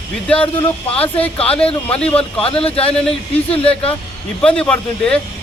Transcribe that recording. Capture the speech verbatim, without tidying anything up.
విద్యార్థులు పాస్ అయ్యి కాలేజీలు మళ్ళీ వాళ్ళు కాలేజీలో జాయిన్ అయిన టీసీలు లేక ఇబ్బంది పడుతుంటే.